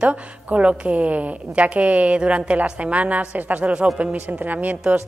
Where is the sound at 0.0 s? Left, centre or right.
Right.